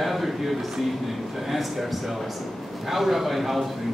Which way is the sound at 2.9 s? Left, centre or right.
Centre.